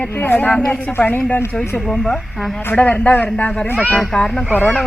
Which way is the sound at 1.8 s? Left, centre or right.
Centre.